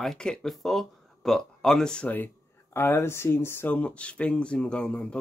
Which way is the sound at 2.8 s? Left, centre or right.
Left.